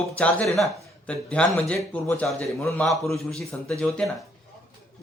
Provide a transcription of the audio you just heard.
Charger आहे ना, तर ध्यान म्हणजे एक टर्बो चार्जर आहे. म्हणून महापुरुष, ऋषी, संत जे होते ना.